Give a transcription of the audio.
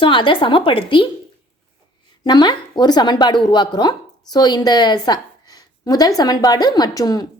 So அதை சமப்படுத்தி நம்ம ஒரு சமன்பாடு உருவாக்குறோம். ஸோ இந்த முதல் சமன்பாடு மற்றும்